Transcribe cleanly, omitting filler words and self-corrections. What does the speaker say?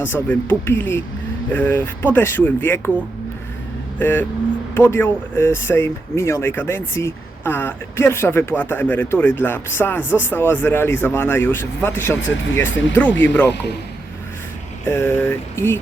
Finansowym pupili w podeszłym wieku podjął Sejm minionej kadencji, a pierwsza wypłata emerytury dla psa została zrealizowana już w 2022 roku. I